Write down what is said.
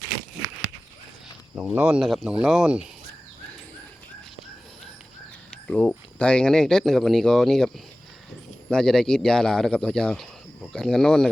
น้องนอนนะครับน้องนอน ปลูกไทยกันเองเด็ดนะครับวันนี้ก็นี่ครับ น่าจะได้จีดยาลานะครับต่อเจ้า กันกันนอนนะ